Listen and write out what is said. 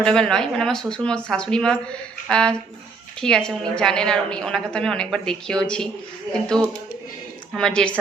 Comfortable নয়। মানে আমার শ্বশুর শাশুড়ি মা ঠিক আছে, উনি জানেন, আর ওনাকে তো আমি অনেকবার দেখিয়েওছি, কিন্তু আমার জেঠ।